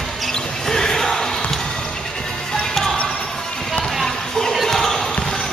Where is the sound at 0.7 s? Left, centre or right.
Centre.